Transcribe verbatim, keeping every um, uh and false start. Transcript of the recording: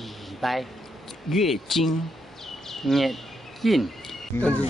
拜。月经。月经。但是。